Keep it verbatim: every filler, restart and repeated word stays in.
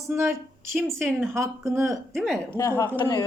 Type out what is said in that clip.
Aslında kimsenin hakkını, değil mi? He, hakkını.